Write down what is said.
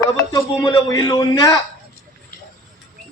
ప్రభుత్వ భూములు వీళ్ళు ఉన్నా.